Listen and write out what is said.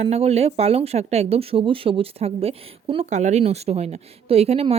রান্না করলে পালং শাকটা একদম সবুজ সবুজ থাকবে, কোনো কালারই নষ্ট হয় না। তো এখানে।